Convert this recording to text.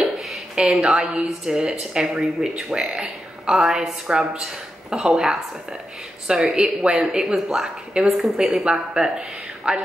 And I used it every which way. I scrubbed the whole house with it. So it was black. It was completely black, but I